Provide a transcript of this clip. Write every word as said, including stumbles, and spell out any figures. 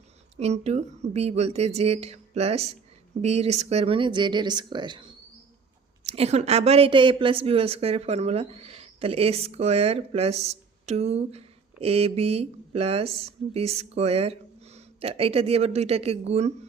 into B বলতে Z plus বির square মানে জেডের স্কোয়ার। এখন আবার এটা এ plus B whole স্কোয়ারের ফর্মুলা। তাহলে A square plus two A B plus B square। এটা দিয়ে আবার দুইটাকে গুণ।